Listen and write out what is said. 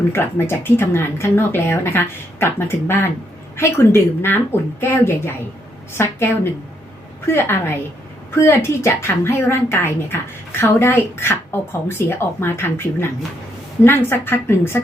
กลับมาจากที่ทำงานข้างนอกแล้วนะคะ กลับมาถึงบ้าน ให้คุณดื่มน้ำอุ่นแก้วใหญ่ ๆ สักแก้วหนึ่ง เพื่ออะไรเพื่อที่จะทำให้ร่างกายเนี่ยค่ะเขาได้ขับเอาของเสียออกมาทางผิวหนัง นั่งสักพักหนึ่งสัก